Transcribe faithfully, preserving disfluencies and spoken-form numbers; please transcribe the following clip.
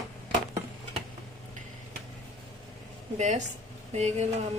ব্যাস, হয়ে গেল আমার।